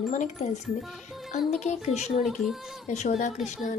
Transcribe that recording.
మనకి తెలిసింది. అందుకే కృష్ణుడికి యశోదా కృష్ణ.